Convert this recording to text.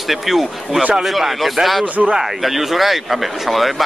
Più una diciamo le banche, dagli usurai. Dagli usurai, vabbè, diciamo dalle banche.